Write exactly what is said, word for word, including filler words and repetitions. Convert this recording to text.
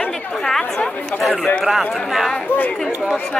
Duidelijk praten. Duidelijk praten, ja. Maar dat kunt u volgens mij.